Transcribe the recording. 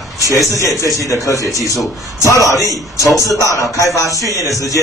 全世界最新的科学技术，超脑力从事大脑开发训练的时间。